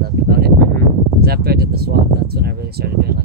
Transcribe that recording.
Loved about it. Because after I did the swap, that's when I really started doing like